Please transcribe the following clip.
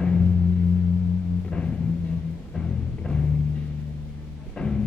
(no speech)